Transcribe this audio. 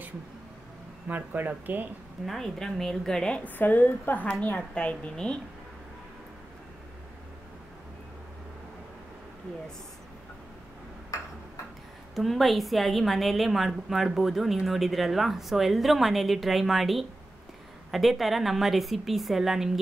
ಮಾಡ್ಕೊಳ್ಳೋಕ್ಕೆ ನಾ ಇದರ ಮೇಲ್ಗಡೆ ಸ್ವಲ್ಪ ಹನಿ ಹಾಕ್ತಾಯಿದ್ದೀನಿ. ಎಸ್, ತುಂಬ ಈಸಿಯಾಗಿ ಮನೆಯಲ್ಲೇ ಮಾಡ್ಬೋದು, ನೀವು ನೋಡಿದ್ರಲ್ವಾ. ಸೊ ಎಲ್ಲರೂ ಮನೆಯಲ್ಲಿ ಟ್ರೈ ಮಾಡಿ. ಅದೇ ಥರ ನಮ್ಮ ರೆಸಿಪೀಸ್ ಎಲ್ಲ ನಿಮಗೆ.